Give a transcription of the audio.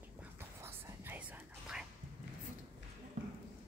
Je parle trop fort, ça résonne après.